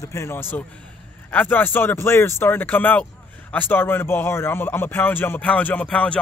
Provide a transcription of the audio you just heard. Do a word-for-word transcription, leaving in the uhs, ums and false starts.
Depending on. So after I saw the players starting to come out, I started running the ball harder. I'm a, I'm a pound you, I'm a pound you, I'm a pound you.